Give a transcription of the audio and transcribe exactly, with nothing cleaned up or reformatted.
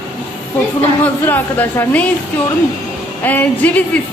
Waffle'ım hazır arkadaşlar. Ne istiyorum? Ee, ceviz.